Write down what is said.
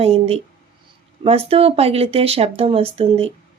అయింది. వస్తువు పగిలితే శబ్దం వస్తుంది.